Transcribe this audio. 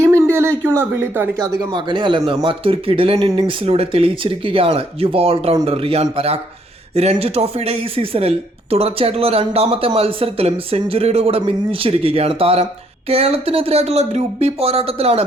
Team ഇന്ത്യയിലേക്കുള്ള വിളി തനിക്ക് അധികം അകലെയല്ലെന്ന് മറ്റൊരു കിടിലൻ ഇന്നിംഗ്സിലൂടെ തെളിയിച്ചിരിക്കുകയാണ് യുവ ഓൾറൗണ്ടർ റിയാൻ പരാഗ്. രഞ്ജി ട്രോഫിയുടെ ഈ സീസണിൽ തുടർച്ചയായിട്ടുള്ള രണ്ടാമത്തെ മത്സരത്തിലും സെഞ്ചുറിയുടെ കൂടെ മിന്നിച്ചിരിക്കുകയാണ് താരം. കേരളത്തിനെതിരായിട്ടുള്ള ഗ്രൂപ്പ് ബി പോരാട്ടത്തിലാണ്.